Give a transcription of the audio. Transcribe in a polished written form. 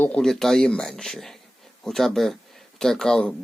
Року літає менше. Хоча б така.